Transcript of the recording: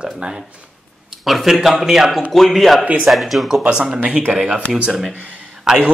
करना है। और फिर कंपनी आपको कोई भी आपके इस एटीट्यूड को पसंद नहीं करेगा फ्यूचर में। आई।